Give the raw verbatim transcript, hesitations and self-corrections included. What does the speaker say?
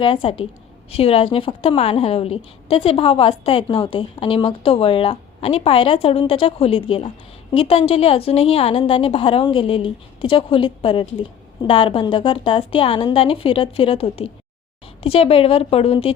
सगळ्यांसाठी. शिवराजने फक्त मान हलवली. त्याचे भाव वाचता येत नव्हते. आणि मग तो वळला आणि पायऱ्या चढून त्याच्या खोलीत गेला. गीतांजली अजूनही आनंदाने भारावून गेलेली तिच्या खोलीत परतली. दार बंद करताच ती आनंदाने फिरत फिरत होती. तिच्या बेडवर पडून ती.